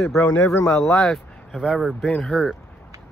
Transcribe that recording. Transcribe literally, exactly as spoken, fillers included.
Bro. Never in my life have I ever been hurt.